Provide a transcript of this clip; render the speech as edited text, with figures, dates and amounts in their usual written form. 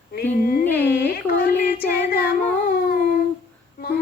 నిన్నే కొలిచెదము.